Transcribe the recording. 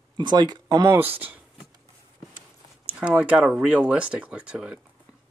It's like almost kind of like got a realistic look to it.